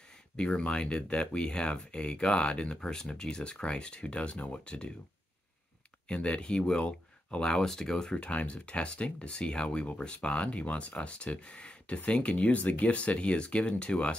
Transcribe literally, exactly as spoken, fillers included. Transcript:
be reminded that we have a God in the person of Jesus Christ who does know what to do, and that he will allow us to go through times of testing to see how we will respond. He wants us to, to think and use the gifts that he has given to us.